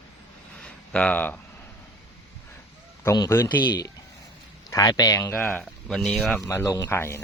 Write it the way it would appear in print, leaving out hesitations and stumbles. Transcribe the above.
ก็ ตรงพื้นที่ ท้ายแปลงก็วันนี้ก็มาลงไผ่